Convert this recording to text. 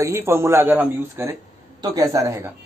यही फॉर्मूला अगर हम यूज करें तो कैसा रहेगा।